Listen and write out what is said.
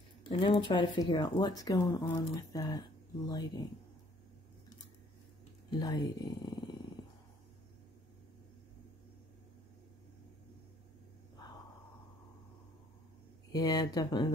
And then we'll try to figure out what's going on with that lighting. Lighting. Yeah, definitely.